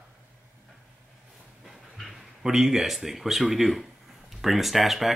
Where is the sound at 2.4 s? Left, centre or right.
Centre.